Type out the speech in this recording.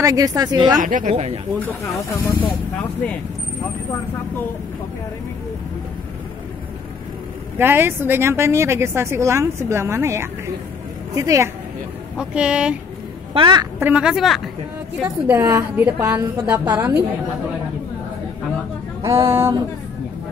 Registrasi ulang. Ada katanya. Untuk kaos sama top. Kaos nih. Kaos itu hari Sabtu, topi hari Minggu. Guys, sudah nyampe nih registrasi ulang sebelah mana ya? Situ ya? Oke. Pak, terima kasih Pak. Kita sudah di depan pendaftaran nih.